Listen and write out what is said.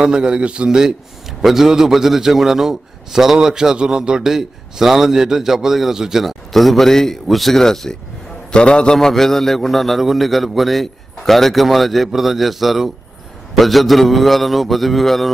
ఆనందం కలిగిస్తుంది. ప్రతిరోజు ప్రతినిత్యం కూడాను సర్వరక్షాచూర్ణంతో స్నానం చేయటం చెప్పదగిన సూచన. తదుపరి వృశ్చిక రాశి. తరాతమ భేదం లేకుండా నలుగురిని కలుపుకొని కార్యక్రమాలు జయప్రదం చేస్తారు. ప్రత్యర్థుల వ్యూహాలను ప్రతివ్యూహాలను.